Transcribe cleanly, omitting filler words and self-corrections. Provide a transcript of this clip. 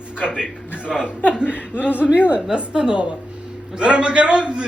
В кадик. Зразу. Зрозуміли? Настанова. Зараз макарон.